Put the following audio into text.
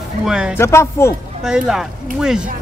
Fou, hein. C'est pas faux. Là, moi,